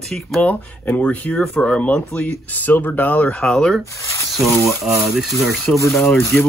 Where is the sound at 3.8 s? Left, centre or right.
Left.